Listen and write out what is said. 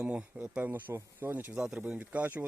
Певно, що сьогодні чи завтра будемо відкачувати.